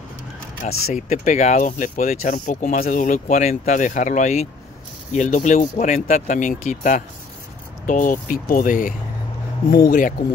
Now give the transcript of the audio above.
Aceite pegado, le puede echar un poco más de W40, dejarlo ahí. Y el W40 también quita todo tipo de mugre acumulada.